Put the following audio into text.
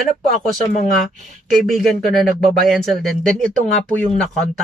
Hanap po ako sa mga kaibigan ko na nagba-buy and sell din. Then ito nga po yung na-contact.